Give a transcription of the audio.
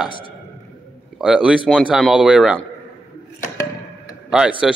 At least one time all the way around. All right, so